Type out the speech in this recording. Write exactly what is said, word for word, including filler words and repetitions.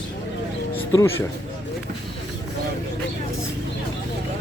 Strusie.